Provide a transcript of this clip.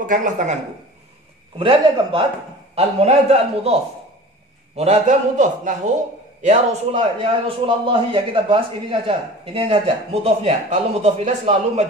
Peganglah tanganku. Kemudian yang keempat, al-munada al-mudhaf. Munada mudhaf, nahu ya Rasulullah, ya Rasulullah, ya kita bahas ini saja. Ini saja mudhafnya. Kalau mudhaf ilaih selalu.